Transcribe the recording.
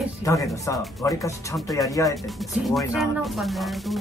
だけどさ、わりかしちゃんとやり合えててすごいな。全然なんかね。